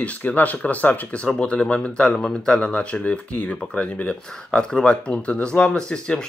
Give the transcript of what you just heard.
Наши красавчики сработали моментально, моментально начали в Киеве, по крайней мере, открывать пункты незламности с тем,